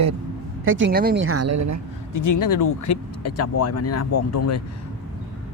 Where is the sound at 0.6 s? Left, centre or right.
Right.